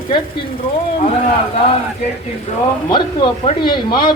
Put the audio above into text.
கேட்கின்றோம். அதனால் தான் கேட்கின்றோம். மருத்துவ படியை.